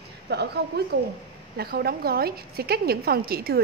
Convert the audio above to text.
Và ở khâu cuối cùng là khâu đóng gói sẽ cắt những phần chỉ thừa.